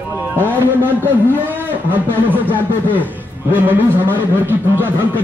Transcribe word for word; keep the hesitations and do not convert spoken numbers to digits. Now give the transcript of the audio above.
और ये मान कर ये हम पहले से जानते थे, ये मनुष्य हमारे घर की पूजा भंग कर।